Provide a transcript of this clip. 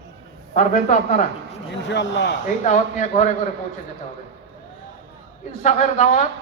পারবেন তো আপনারা? ইনশাআল্লাহ। এই দাওয়াত নিয়ে ঘরে ঘরে পৌঁছে যেতে হবে। ইনসাফের দাওয়াত।